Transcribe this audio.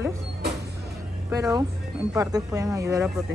Pero en partes pueden ayudar a proteger.